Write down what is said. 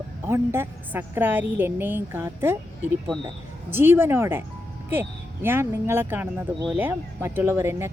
ഉണ്ട്. സക്രാരിയിൽ എന്നെയും കാത്ത് ഇരിപ്പുണ്ട് ജീവനോടെ. ഓക്കെ, ഞാൻ നിങ്ങളെ കാണുന്നത് പോലെ മറ്റുള്ളവർ എന്നെ.